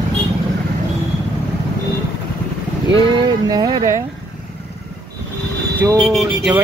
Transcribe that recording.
ये नहर है जो जवाई।